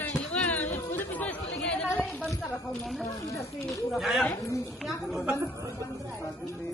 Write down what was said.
बंद कर रखा उन्होंने इधर से पूरा।